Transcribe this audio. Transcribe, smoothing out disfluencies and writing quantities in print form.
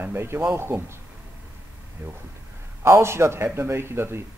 Beetje omhoog komt. Heel goed. Als je dat hebt, dan weet je dat die